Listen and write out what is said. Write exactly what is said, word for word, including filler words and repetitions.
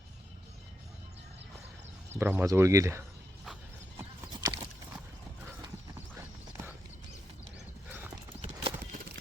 ब्रह्माजवळ गेल्या.